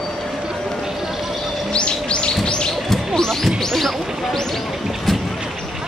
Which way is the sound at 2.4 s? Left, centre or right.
Left.